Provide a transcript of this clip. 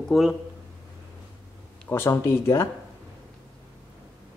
Pukul 03.